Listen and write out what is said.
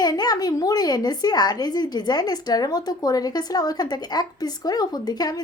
এনে আমি মুড়ে এনেছি। আর এই যে ডিজাইন স্টারের মতো করে রেখেছিলাম, ওইখান থেকে এক পিস করে উপর দিকে আমি